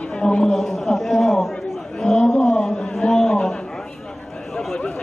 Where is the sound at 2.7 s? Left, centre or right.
Centre.